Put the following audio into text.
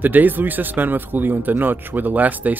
The days Luisa spent with Julio and Tenoch were the last days